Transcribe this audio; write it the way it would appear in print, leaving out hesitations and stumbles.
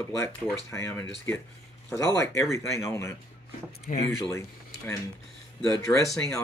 Black Forest ham and just get, because I like everything on it, usually. And the dressing,